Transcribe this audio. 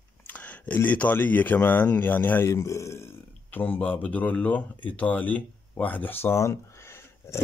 الإيطالية كمان، يعني هاي ترومبا بدرولو إيطالي 1 حصان.